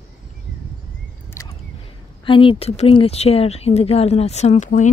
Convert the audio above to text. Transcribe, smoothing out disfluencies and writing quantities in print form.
I need to bring a chair in the garden at some point.